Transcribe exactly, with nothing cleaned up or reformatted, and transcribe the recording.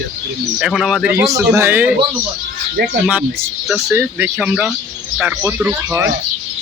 এখন আমাদের ইউসুফ ভাই মাপতেছে, দেখি আমরা তার কতটুকু হয়।